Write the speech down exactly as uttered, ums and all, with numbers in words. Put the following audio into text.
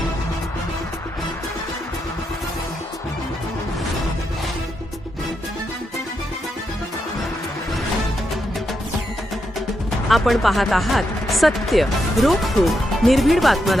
आपण पाहत आहात सत्य, रोखठोक, निर्भीड बातम्या.